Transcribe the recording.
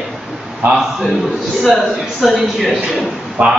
啊？射进去的线。把。